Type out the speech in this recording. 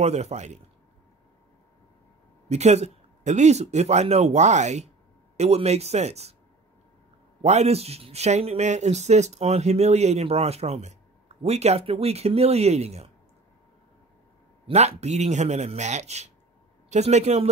They're fighting. Because at least if I know why, it would make sense. Why does Shane McMahon insist on humiliating Braun Strowman? Week after week, humiliating him. Not beating him in a match. Just making him